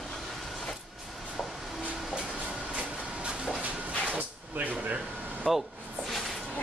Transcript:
Leg over there. Oh.